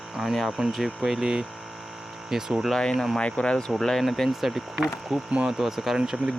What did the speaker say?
आणि आपण जे पहिले हे सोडलं आहे ना, मायक्रोरायझा सोडला आहे ना, त्यांच्यासाठी खूप खूप महत्त्वाचं, कारण याच्यामध्ये.